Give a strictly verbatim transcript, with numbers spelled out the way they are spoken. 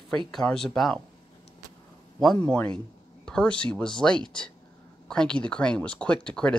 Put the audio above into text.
Freight cars about. One morning, Percy was late. Cranky the Crane was quick to criticize.